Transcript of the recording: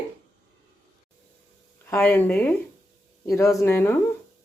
hi అండి, ఈరోజు నేను